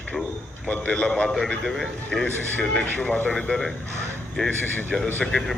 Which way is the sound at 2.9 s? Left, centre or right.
Left.